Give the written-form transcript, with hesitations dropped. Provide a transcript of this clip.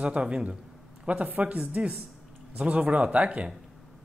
Pessoal tá vindo. What the fuck is this? Nós estamos sofrendo um ataque?